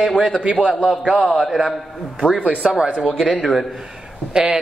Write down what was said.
With the people that love God, and I'm briefly summarizing, we'll get into it. And